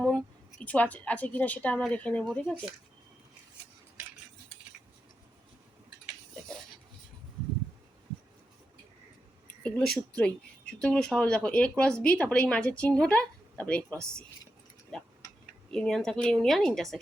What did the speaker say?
কিছু আছে আছে কিনা সেটা আমরা দেখে নেবো, ঠিক আছে? দেখো, এগুলো সূত্রই, সূত্রগুলো সহজ। দেখো, এ ক্রস বি, তারপরে এই মাঝের চিহ্নটা, তারপরে এ ক্রস সি। দেখো, ইউনিয়ন থাকলে ইউনিয়ন, ইন্টারসেকশন।